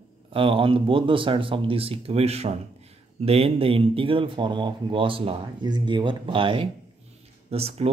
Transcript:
On both the sides of this equation, then the integral form of Gauss law is given by the